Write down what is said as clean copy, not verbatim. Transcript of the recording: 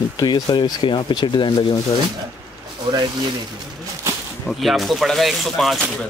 तो ये सारे इसके यहाँ पीछे डिज़ाइन लगे हुए हैं सारे। और एक ये देखिए, ये आपको पड़ेगा 105 रुपये।